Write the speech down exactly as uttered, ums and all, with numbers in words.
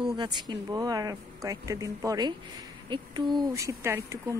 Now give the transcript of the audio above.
ফুল গাছ কিনবো আর কয়েকটা দিন পরে, একটু শীতটা আর একটু কম।